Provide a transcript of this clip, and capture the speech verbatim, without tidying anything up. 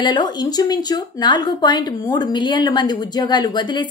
నెలలో ఇంచుమించు నాలుగు పాయింట్ మూడు మిలియన్ల మంది ఉద్యోగాలు వదిలేసి.